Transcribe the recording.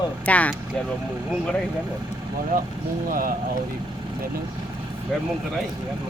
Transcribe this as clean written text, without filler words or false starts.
จ้า อย่าลงมุง มุงก็ได้คือกัน บ่แล้ว มุงเอาอีกแบบนึง แบบมุงก็ได้คือกัน